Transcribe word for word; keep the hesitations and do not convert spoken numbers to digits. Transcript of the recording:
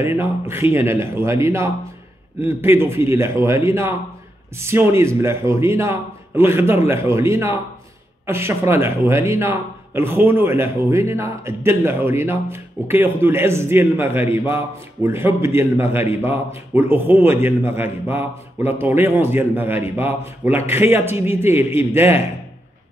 لينا، الخيانة لاحوها لينا، ال pédophilie لاحوها لينا، ال sionisme لاحوه لينا، الغدر لاحوه لينا، الشفرة لاحوها لينا، الخنوع لاحوه لينا، الدل لاحوه لينا، وكياخذوا العز ديال المغاربة والحب ديال المغاربة والاخوة ديال المغاربة و la tolérance ديال المغاربة و la créativité، الإبداع.